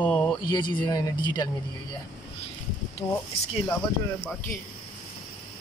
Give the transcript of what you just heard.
तो ये चीज़ें इन्होंने डिजिटल में दी हुई है। तो इसके अलावा जो है बाकी।